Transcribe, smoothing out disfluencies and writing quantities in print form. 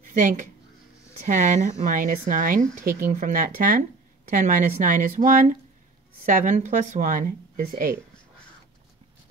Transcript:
Think 10 minus 9, taking from that 10. 10 minus 9 is 1. 7 plus 1 is 8.